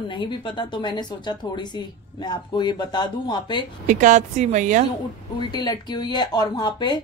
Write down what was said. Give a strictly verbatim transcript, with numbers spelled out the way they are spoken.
नहीं भी पता, तो मैंने सोचा थोड़ी सी मैं आपको ये बता दूं। वहाँ पे एकादशी मैया उल्टी लटकी हुई है और वहाँ पे।